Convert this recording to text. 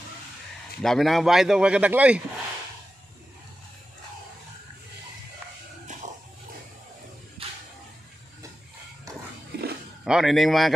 Dami na ang bahay doon mga kadakloy. Oh, ini mga.